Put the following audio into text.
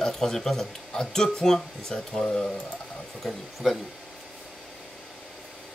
La troisième place à 2 points. Et ça va être... Faut gagner, faut gagner.